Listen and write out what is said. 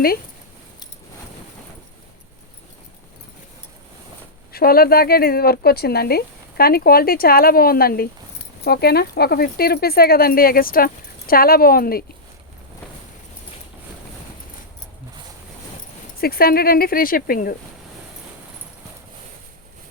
Shoulder దాకే work వచ్చిందండి, కానీ quality చాలా బాగుందండి. ఓకేనా? ఒక 50 రూపీసే కదండి ఎక్స్ట్రా, చాలా బాగుంది. 600 అండి, ఫ్రీ షిప్పింగ్.